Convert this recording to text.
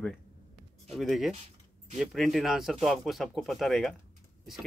अभी देखिए ये प्रिंट इन्हांसर तो आपको सबको पता रहेगा। इसके।